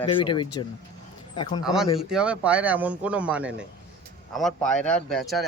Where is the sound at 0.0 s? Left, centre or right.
Centre.